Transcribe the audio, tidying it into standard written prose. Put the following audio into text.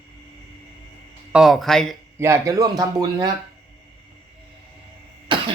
อ๋อใครอยากจะร่วมทำบุญครับ